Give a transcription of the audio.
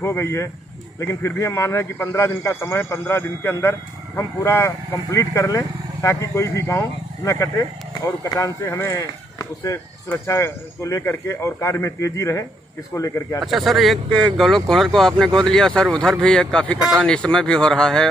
हो गई है, लेकिन फिर भी हम मान रहे हैं कि 15 दिन का समय, 15 दिन के अंदर हम पूरा कंप्लीट कर लें ताकि कोई भी गांव न कटे और कटान से हमें उससे सुरक्षा को लेकर के और कार्य में तेजी रहे, इसको लेकर के। अच्छा सर, एक गौलोक कोनर को आपने गोद लिया सर, उधर भी एक काफ़ी कटान इस समय भी हो रहा है।